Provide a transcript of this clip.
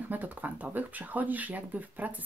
Metod kwantowych przechodzisz jakby w pracy.